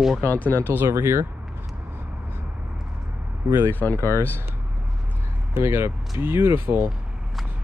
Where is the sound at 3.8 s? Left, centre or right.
Left.